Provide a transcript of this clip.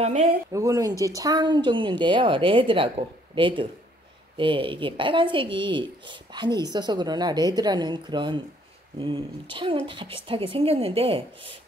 그다음에 요거는 이제 창 종류인데요. 레드라고, 레드. 네, 이게 빨간색이 많이 있어서 그러나 레드라는 그런 창은 다 비슷하게 생겼는데.